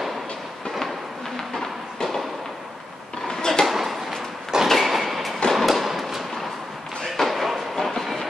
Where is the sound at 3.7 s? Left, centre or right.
Centre.